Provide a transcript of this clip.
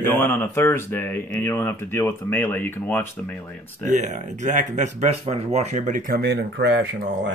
Go in on a Thursday and you don't have to deal with the melee. You can watch the melee instead. Yeah, exactly. That's the best fun, is watching everybody come in and crash and all that.